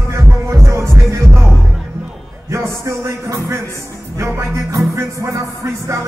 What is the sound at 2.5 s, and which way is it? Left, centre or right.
Music, right.